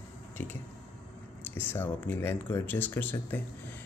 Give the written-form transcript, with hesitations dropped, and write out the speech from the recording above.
ठीक है, इससे आप अपनी लेंथ को एडजस्ट कर सकते हैं।